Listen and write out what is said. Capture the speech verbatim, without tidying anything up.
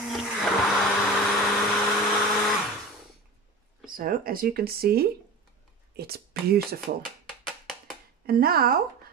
So as you can see, it's beautiful. And now